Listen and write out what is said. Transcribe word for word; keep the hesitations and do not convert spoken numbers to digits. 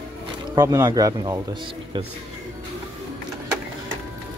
Probably not grabbing all this because.